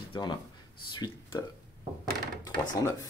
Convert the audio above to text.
Dans la suite 309.